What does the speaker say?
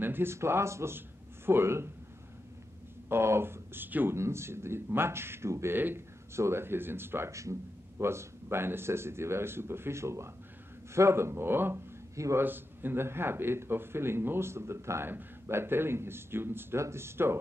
And his class was full of students, much too big, so that his instruction was by necessity a very superficial one. Furthermore, he was in the habit of filling most of the time by telling his students dirty stories.